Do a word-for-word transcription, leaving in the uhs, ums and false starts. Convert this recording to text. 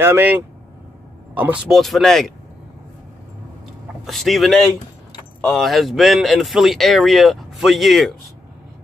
Know what I mean? I'm a sports fanatic. Stephen A. Uh, has been in the Philly area for years.